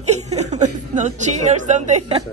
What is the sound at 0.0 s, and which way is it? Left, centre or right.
Speech, right.